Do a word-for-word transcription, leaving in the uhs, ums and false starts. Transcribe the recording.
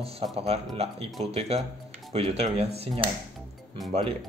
A pagar la hipoteca, pues yo te lo voy a enseñar, ¿vale?